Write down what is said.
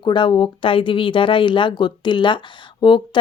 ಕೂಡ ಹೋಗ್ತಾ ಇದ್ದೀವಿ. ಇದಾರ ಇಲ್ಲ ಗೊತ್ತಿಲ್ಲ, ಹೋಗ್ತಾ.